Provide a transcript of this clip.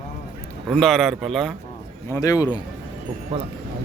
రెండు 6 6 పళ్ళ. మన దేవురు? ఉప్పల.